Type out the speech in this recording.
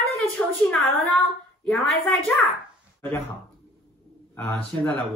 那个球去哪了呢？原来在这儿。大家好，现在呢。